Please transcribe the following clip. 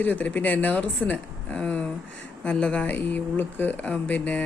ഒത്തിരി. പിന്നെ നേഴ്സിന് നല്ലതാണ് ഈ ഉളുക്ക്, പിന്നെ.